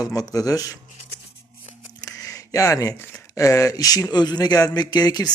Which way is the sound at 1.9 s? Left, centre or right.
Left.